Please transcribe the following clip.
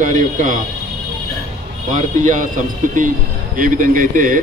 గారి యొక్క భారతీయ సంస్కృతి ఏ విధంగా అయితే.